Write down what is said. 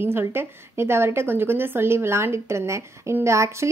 சொல்லிட்டு நேற்று அவர்கிட்ட கொஞ்சம் கொஞ்சம் சொல்லி விளாண்டுட்டு இருந்தேன். இந்த ஆக்சுவலி.